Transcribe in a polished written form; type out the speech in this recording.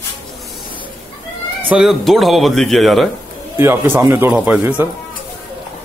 Sir ये दो ढाबा बदली किया जा रहा है, ये आपके सामने दो ढाबा है सर।